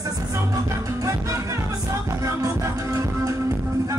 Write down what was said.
Sasumbuka.